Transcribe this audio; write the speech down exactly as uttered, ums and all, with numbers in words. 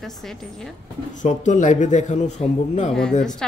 Set এই যে। সব তো লাইভে দেখানো সম্ভব না আমাদের।